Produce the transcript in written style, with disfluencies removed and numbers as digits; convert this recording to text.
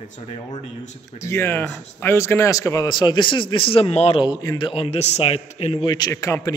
So they already use it within their own system. I was going to ask about that. So this is a model on this site in which a company